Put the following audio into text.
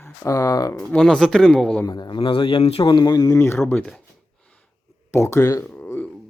Вона затримувала мене. Я нічого не міг робити. Поки.